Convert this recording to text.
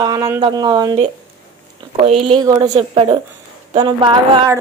ఆనందంగా ఉంది. కోహ్లీ కూడా చెప్పాడు తను బాగా.